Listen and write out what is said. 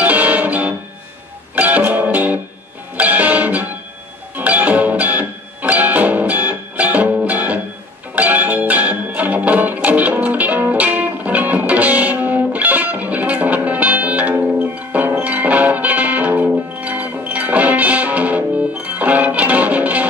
(no speech)